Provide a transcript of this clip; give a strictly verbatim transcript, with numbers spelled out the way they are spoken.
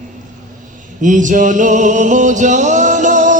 জনম জন।